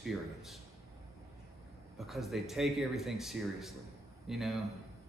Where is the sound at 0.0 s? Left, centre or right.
Centre.